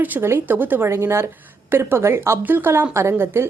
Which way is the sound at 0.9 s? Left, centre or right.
Right.